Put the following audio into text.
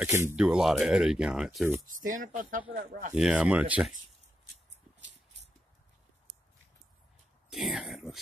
I can do a lot of editing on it too. Stand up on top of that rock. Yeah, I'm gonna check. Damn, that looks.